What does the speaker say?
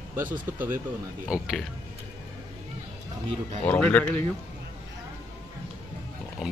बस उसको तवे पे बना दिया। ओके। खमीर उठाया। और ऑमलेट?